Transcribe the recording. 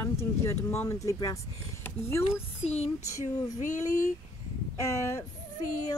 You at the moment, Libras. You seem to really feel.